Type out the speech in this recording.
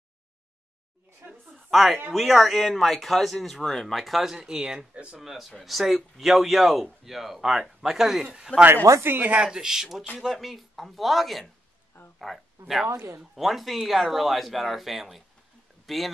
All right, we are in my cousin's room. My cousin Ian. It's a mess right now. Say yo yo. Yo. All right, my cousin. All right, one thing you have to. Shh, would you let me? I'm vlogging. Oh. All right. Now, Vlogging. one thing you got to realize about our family, being